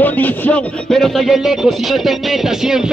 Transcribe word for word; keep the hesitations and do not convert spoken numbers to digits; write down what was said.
Condición, pero no hay el eco, si no está en meta, si en